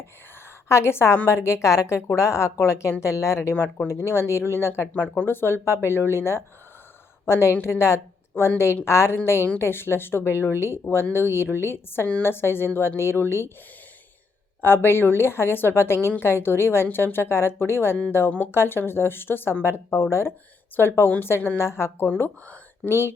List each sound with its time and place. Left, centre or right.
0.7 s speech: left
14.6 s speech: left